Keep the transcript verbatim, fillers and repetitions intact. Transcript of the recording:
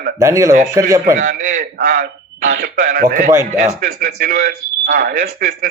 దానికి ఒక్కటి చెప్పండి. కానీ ఆ, ఆ, చెప్తా వినండి. ఒక్క point, ఆ. యేసుక్రీస్తుని సిలువ ఆ, యేసుక్రీస్తుని.